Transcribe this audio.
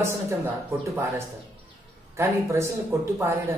విమర్శన కింద కొట్టు పారేస్తారు. కానీ ఈ ప్రశ్నలు కొట్టు పారేయడానికి